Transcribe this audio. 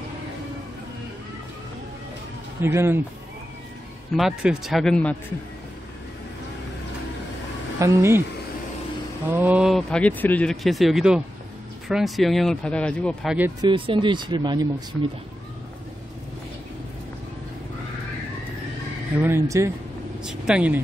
이거는 마트, 작은 마트. 반미, 바게트를 이렇게 해서 여기도 프랑스 영향을 받아가지고 바게트 샌드위치를 많이 먹습니다. 이거는 이제 식당이네요.